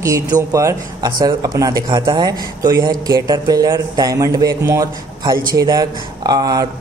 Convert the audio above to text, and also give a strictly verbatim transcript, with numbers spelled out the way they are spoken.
कीटों पर असर अपना दिखाता है। तो यह caterpillar, diamond back moth, फल छेदक।